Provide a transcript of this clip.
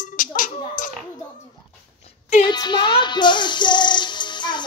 Don't do that. Don't do that. It's my birthday.